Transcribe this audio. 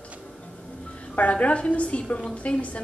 Paragrafi më sipër mund të themi se.